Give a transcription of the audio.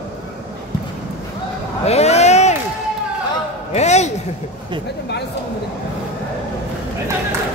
에이! 에이!